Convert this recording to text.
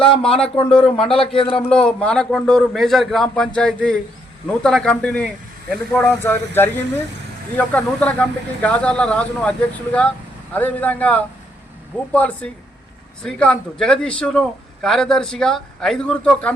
మానకొండూరు మండల కేంద్రంలో మానకొండూరు మేజర్ గ్రామ పంచాయతీ నూతన కమిటీని ఎన్నుకోవడం జరిగింది. ఈ యొక్క నూతన కమిటీకి గాజాల రాజును అధ్యక్షులుగా, అదేవిధంగా భూపాల్ శ్రీకాంత్ జగదీష్ను కార్యదర్శిగా, ఐదుగురితో.